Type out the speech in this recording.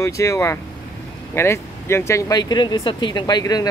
ជាវបាទថ្ងៃនេះយើងចេញ3គ្រឿងគឺសិទ្ធិទាំង3គ្រឿង។